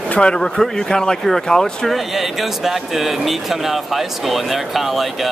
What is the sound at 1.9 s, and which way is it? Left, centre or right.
Speech, centre.